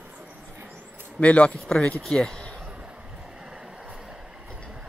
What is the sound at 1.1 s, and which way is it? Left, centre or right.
Speech, left.